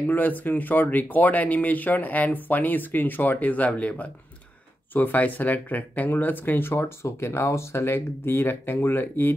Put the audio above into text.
Screenshot, record animation and funny screenshot is available. So if I select rectangular screenshot, so okay, now select the rectangular area.